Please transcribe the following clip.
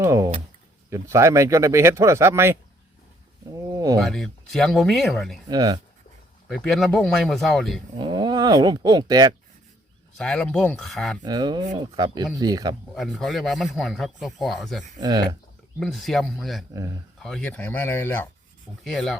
จนสายใหม่จนได้ไปเฮ็ดโทรศัพท์ใหม่โอ้ บาดนี้เสียงบ่มีบาดนี้ เออ ไปเปลี่ยนลำโพงใหม่เมื่อเช้านี่ โอ้ลำโพงแตก สายลำโพงขาด เออครับ FC ครับ อันเขาเรียกว่ามันห่อนครับก็พ่อเอาเสร็จ เออ มันเสียมว่าซั่น เออ เขาเฮ็ดให้มาเลยแล้ว โอเคแล้ว